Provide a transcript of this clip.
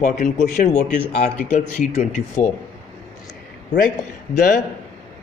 Important question, what is Article 324? Right? The